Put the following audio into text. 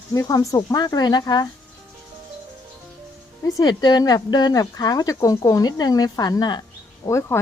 มีความสุขมากเลยนะคะ วิเศษเดินแบบขาเขาจะโก่งๆนิดนึงในฝันน่ะ โอ้ยขอ